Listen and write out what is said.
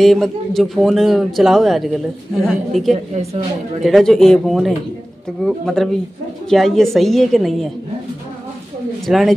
ये जो फोन चलाओ आजकल, ठीक है, जेह्ड़ा जो एह् फोन है, तो मतलब क्या ये सही है कि नहीं है चलाने?